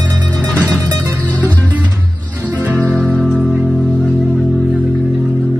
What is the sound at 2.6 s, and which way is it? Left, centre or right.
Music, right.